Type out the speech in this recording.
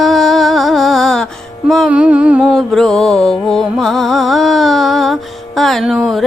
మమ్ము బ్రోవుమా.